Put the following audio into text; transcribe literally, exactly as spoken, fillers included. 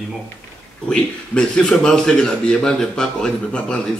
Oui, mais si Frère Branham sait que l'habillement n'est pas correct, il ne peut pas prendre une